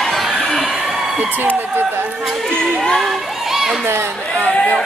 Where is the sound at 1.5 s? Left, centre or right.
Right.